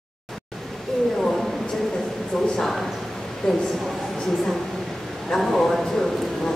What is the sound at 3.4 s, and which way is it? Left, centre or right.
Speech, left.